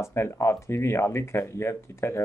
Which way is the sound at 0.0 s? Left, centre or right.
Left.